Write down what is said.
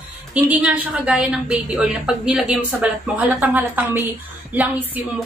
Hindi nga siya kagaya ng baby oil na pag nilagay mo sa balat mo, halatang-halatang may langis yung mukha.